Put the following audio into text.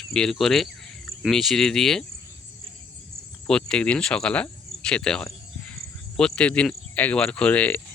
বের করে মিছরি দিয়ে প্রত্যেক দিন সকালে খেতে হয়। প্রত্যেক দিন একবার করে।